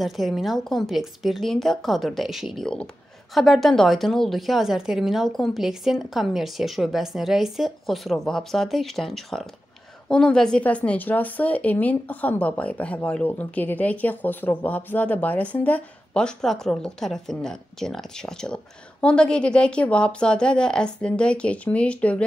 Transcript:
Azərterminal Kompleks Birliyində kadr dəyişikliyi olub. Xəbərdən də aydın oldu ki, Azərterminal Kompleksin kommersiya şöbəsinin rəisi Xosrov Vahabzadə işdən çıxarılıb. Onun vəzifəsinin icrası Emin Xanbabayevə həvalə olunub. Qeyd edək ki, Xosrov Vahabzadə barəsində Baş Prokurorluq tərəfindən cinayət işi açılıb. Onda qeyd edək ki, Vahabzadə də əslində keçmiş Dövlət